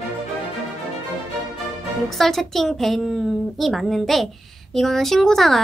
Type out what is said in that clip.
욕설 채팅 밴이 맞는데 이거는 신고자가